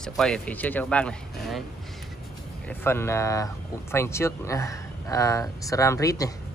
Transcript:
Sẽ quay về phía trước cho các bác này. Đấy. Cái phần cụm phanh trước SRAM Red này.